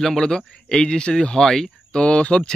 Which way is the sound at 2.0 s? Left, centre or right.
Left.